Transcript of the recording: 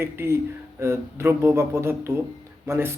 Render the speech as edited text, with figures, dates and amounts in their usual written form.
একটি দ্রব্য বা পদার্থ, মানে।